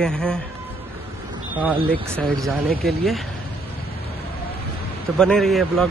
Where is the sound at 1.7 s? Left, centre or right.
Centre.